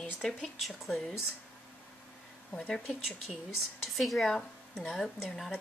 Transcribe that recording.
Use their picture clues or their picture cues to figure out, nope, they're not at